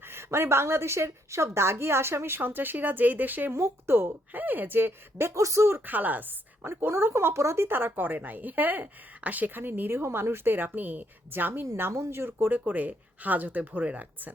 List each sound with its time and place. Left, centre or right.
0.1 s a woman's voice: right
3.5 s speech: right
5.3 s speech: right
5.8 s a woman's voice: right
6.7 s speech: right
10.0 s speech: right
11.8 s a woman's voice: right
12.5 s speech: right